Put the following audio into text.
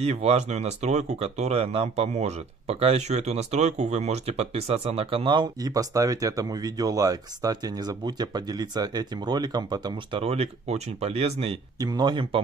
И важную настройку, которая нам поможет. Пока ищу эту настройку, вы можете подписаться на канал и поставить этому видео лайк. Кстати, не забудьте поделиться этим роликом, потому что ролик очень полезный и многим поможет.